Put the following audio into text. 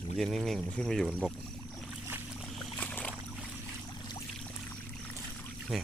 ยืนนิ่งๆขึ้นมาอยู่บนบก เนี่ย